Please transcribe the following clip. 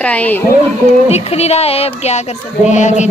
दिख नहीं रहा है, अब क्या कर सकते हैं आगे।